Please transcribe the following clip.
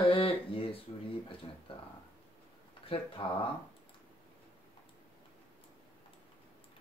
예술이 발전했다. 크레타.